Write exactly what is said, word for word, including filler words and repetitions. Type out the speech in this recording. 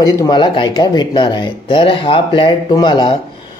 मध्ये तुम्हाला काय काय भेटणार आहे? तर हा फ्लॅट तुम्हाला.